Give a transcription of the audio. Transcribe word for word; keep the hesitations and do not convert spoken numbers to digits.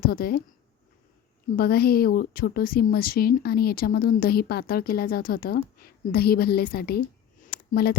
होते. बघा, हे छोटूशी मशीन आणि याच्यामधून दही पातळ केलं जात होतं दही भल्लेसाठी. मला.